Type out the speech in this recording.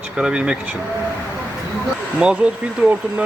Çıkarabilmek için. Mazot filtre hortumlarını